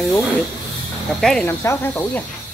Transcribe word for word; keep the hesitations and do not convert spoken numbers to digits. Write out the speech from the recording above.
mươi bốn triệu. Cặp cái này nằm sáu tháng tuổi nha.